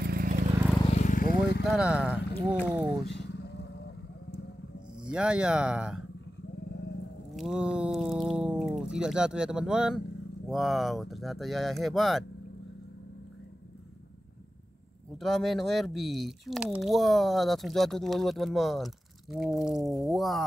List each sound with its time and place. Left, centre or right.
0.0 s vehicle: right
0.7 s vehicle: left
1.6 s speech: centre
3.1 s vehicle: left
5.0 s speech: centre
7.3 s speech: centre
15.1 s speech: centre